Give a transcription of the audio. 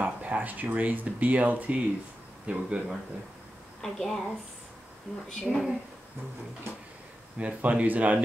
Pasture-raised BLTs. They were good, weren't they? I guess. I'm not sure. We had fun using our